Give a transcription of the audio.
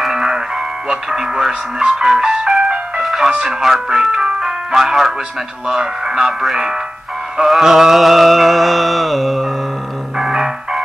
And earth, what could be worse than this curse of constant heartbreak? My heart was meant to love, not break. Oh.